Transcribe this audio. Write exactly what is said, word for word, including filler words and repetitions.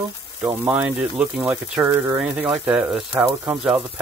Don't mind it looking like a turd or anything like that. That's how it comes out of the